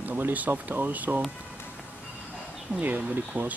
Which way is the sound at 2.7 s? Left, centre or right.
Right.